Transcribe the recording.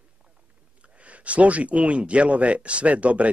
Složi unj dijelove sve dobre.